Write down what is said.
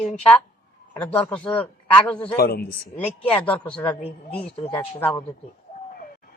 সাহেব একটা দরখাস্ত কাগজ দিছে, ফরম দিছে, লিখিয়া দরখাস্তটা দিয়ে যাবো তুই।